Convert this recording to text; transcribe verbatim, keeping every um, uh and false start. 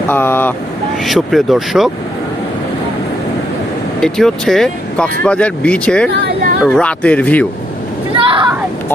আহ, সুপ্রিয় দর্শক, এটি হচ্ছে কক্সবাজার বিচের রাতের ভিউ।